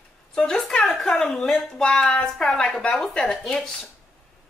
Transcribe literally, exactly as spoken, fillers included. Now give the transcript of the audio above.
So just kinda cut them lengthwise, probably like about, what's that, an inch?